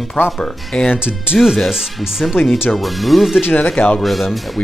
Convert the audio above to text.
Proper. And to do this, we simply need to remove the genetic algorithm that we